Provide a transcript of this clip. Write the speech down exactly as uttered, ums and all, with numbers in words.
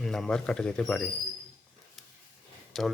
Number কাটা যেতে পারে। তাহলে।